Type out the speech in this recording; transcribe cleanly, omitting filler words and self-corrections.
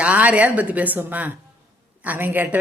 யாரையாவது பற்றி பேசுவோமா? அவன் கேட்ட.